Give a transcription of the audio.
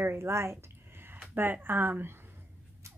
Very light. But